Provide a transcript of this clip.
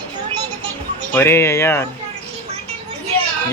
ఒరే అయ్యా.